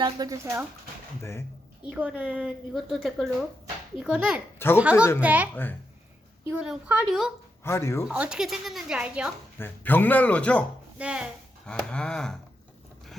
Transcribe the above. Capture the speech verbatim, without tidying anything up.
남겨주세요. 네. 이거는 이것도 댓글로. 이거는 작업대잖아요. 작업대. 네. 이거는 화류. 화류. 어떻게 생겼는지 알죠? 네. 벽난로죠? 네. 아하.